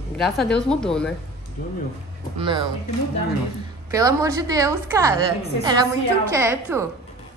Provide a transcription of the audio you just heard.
Graças a Deus mudou, né? Dormiu. Não. Tem que mudar mesmo. Pelo amor de Deus, cara. Era muito quieto.